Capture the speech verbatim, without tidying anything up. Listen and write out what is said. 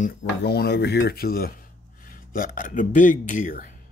We're going over here to the, the, the big gear.